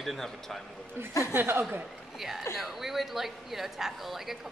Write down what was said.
We didn't have a time limit. Oh, good. Yeah, no, we would like, tackle like a couple.